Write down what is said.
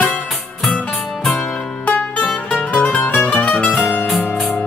(no speech)